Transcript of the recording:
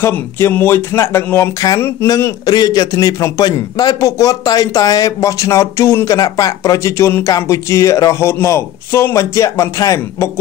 ជាមួយថ្នាក់ដឹកនាំខណ្ឌនិងរាជធានីភ្នំពេញ ដែលពួកគាត់តែងតែបោះឆ្នោតជូនគណបក្សប្រជាជនកម្ពុជារហូតមក។ សូមបញ្ជាក់បន្ថែមបុគ្គ